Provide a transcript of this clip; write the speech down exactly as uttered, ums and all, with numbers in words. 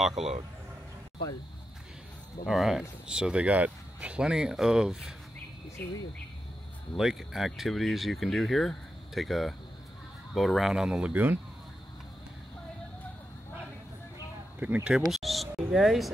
Bacolod. All right, so they got plenty of lake activities you can do here. Take a boat around on the lagoon. Picnic tables. Hey guys.